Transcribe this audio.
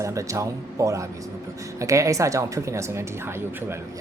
ကြောင်းတစ်ကြောင်းပေါ်လာပြီဆိုတော့အကဲအဲ့စာကြောင်းဖြုတ်ချင်တယ်ဆိုရင်ဒီဟာကြီးကိုဖြုတ်လိုက်လို့ရ။